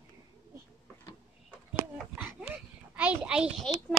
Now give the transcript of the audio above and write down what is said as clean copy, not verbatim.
I hate my.